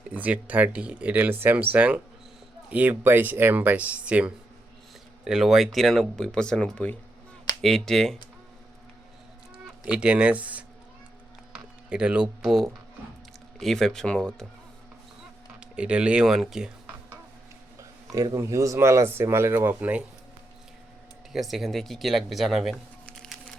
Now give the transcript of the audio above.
Z30, এটা হলো Samsung A22 M22 same. এটা হলো Y93 95, 8A, A10s। এটা হলো ওপ্পো A5 সম্ভবত। এটা হলো A1K। তো এরকম হিউজ মাল আছে, মালের অভাব নাই, ঠিক আছে? এখান থেকে কী কী লাগবে জানাবেন।